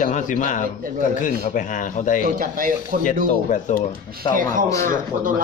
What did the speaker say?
จังเฮาสิมากลางคืนเขาไปหาเขาได้ ต้องจัดไปคน 7 ดู โต8 โตเช้ามาเขายกผลมา